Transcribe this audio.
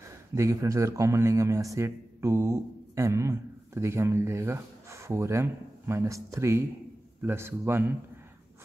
देखिए फ्रेंड्स अगर कॉमन लेंगे हम यहाँ से 2m तो देखिए हमें मिल जाएगा 4m minus 3 plus 1।